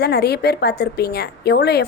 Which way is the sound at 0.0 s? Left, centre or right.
Left.